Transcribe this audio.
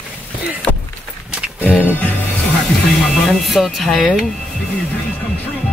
Dude, I'm so tired.